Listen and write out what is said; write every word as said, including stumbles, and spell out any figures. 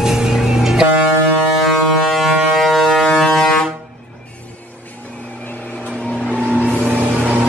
(no speech)